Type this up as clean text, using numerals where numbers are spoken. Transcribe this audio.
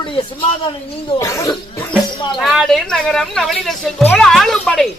சிம்மாதனம் நீங்க நாடு நகரம் நவநீத செங்கோல் ஆளும் படை.